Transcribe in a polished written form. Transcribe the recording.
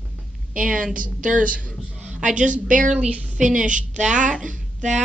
And I just barely finished that.